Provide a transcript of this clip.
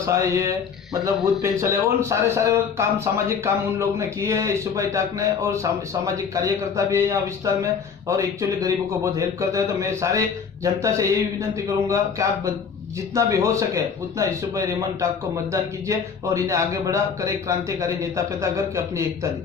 सहाय है, मतलब would pencil है, और सारे सारे काम, सामाजिक काम उन लोग ने किए हैं ईसुभाई टाक ने। और सामाजिक कार्यकर्ता भी है यहाँ विस्तार में और एक्चुअली गरीबों को बहुत हेल्प करते हैं। तो मैं सारे जनता से यही विनती करूंगा कि आप जितना भी हो सके उतना ईसुभाई रहमान टाक को मतदान कीजिए और इन्हें आगे बढ़ा कर एक क्रांतिकारी नेता पैदा करके अपनी एकता।